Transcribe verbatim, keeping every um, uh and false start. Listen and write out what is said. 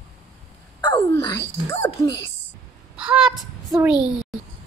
Oh my goodness! Part three.